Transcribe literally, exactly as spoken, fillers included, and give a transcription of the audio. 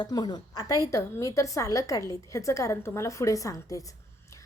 म्हणून. आता इथं मी तर सालं काढलीत, ह्याचं कारण तुम्हाला पुढे सांगतेच.